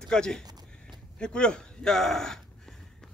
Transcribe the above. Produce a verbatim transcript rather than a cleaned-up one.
까지 했고요. 야,